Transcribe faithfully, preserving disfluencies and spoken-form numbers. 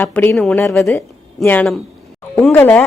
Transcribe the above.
அப்படின்னு உணர்வது ஞானம். உங்களை.